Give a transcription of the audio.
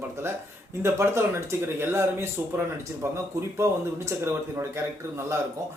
இந்த படத்தில் நடிச்சுக்கிற எல்லாருமே சூப்பராக நடிச்சிருப்பாங்க. குறிப்பாக வந்து வினு சக்கரவர்த்தியினோட கேரக்டர் நல்லா இருக்கும்.